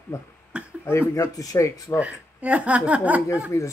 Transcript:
Look, I even got the shakes. Look. Yeah. This woman gives me the